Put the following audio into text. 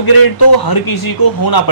Upgrade तो हर किसी को होना पड़ेगा।